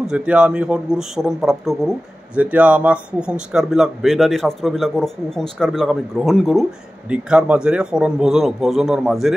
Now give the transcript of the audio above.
যেতিয়া আমি সদগুৰু চৰণ প্ৰাপ্ত কৰোঁ, যেতিয়া আমাক সুসংস্কাৰবিলাক, বেদ আদি শাস্ত্ৰবিলাকৰ সুসংস্কাৰবিলাক আমি গ্ৰহণ কৰোঁ দীক্ষাৰ মাজেৰে, শৰণ ভজনৰ মাজেৰে।